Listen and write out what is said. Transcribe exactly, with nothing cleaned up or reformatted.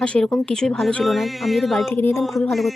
আর সেরকম কিছুই ভালো ছিল না। আমি যদি বাড়ি থেকে নিয়ে যেতাম খুবই ভালো।